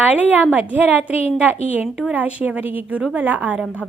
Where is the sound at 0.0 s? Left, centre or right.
Right.